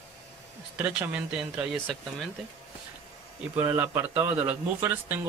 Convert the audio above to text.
Estrechamente entra ahí exactamente. Y por el apartado de los woofers tengo